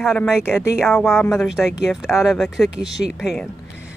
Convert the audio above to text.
How to make a DIY Mother's Day gift out of a cookie sheet pan.